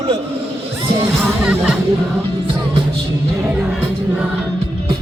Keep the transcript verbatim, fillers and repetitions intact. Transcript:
새하얀 연기로 살며시 내려앉은 넌.